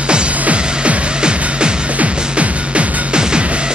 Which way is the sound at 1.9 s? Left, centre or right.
Right.